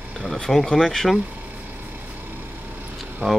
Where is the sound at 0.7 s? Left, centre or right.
Centre.